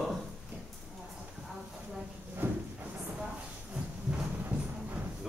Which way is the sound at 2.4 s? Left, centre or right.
Right.